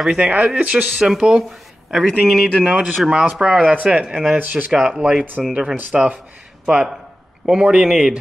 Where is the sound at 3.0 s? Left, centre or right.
Right.